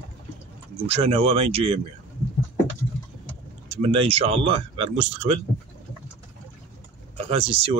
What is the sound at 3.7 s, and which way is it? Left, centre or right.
Speech, right.